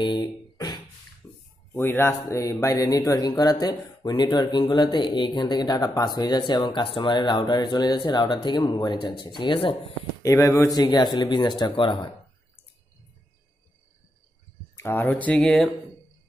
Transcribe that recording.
ওই রাস্তা বাইরে নেটওয়ার্কিং করাতে ওই নেটওয়ার্কিংগুলোতে এইখান থেকে ডাটা পাস হয়ে যাচ্ছে এবং কাস্টমারের রাউটারে চলে যাচ্ছে, রাউটার থেকে মোবাইলে যাচ্ছে, ঠিক আছে। এইভাবে হচ্ছে গিয়ে আসলে বিজনেসটা করা হয়। আর হচ্ছে গিয়ে